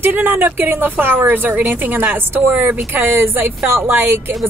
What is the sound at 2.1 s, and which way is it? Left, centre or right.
Speech, right.